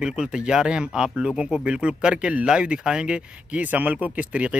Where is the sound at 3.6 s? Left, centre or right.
Right.